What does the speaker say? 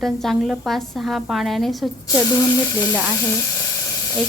चांगलं 5-6 पाण्याने स्वच्छ धुवून घेतलेलं आहे. एक.